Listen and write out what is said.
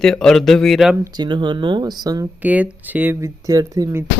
તે અર્ધવિરામ ચિહ્નનો સંકેત છે, વિદ્યાર્થી મિત્રો.